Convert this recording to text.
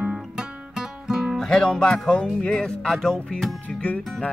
I head on back home, yes, I don't feel too good now.